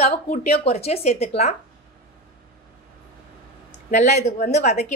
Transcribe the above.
கூட்டியோ குறைச்சியோ சேர்த்துக்கலாம். நல்லா இதுக்கு வந்து வதக்கி.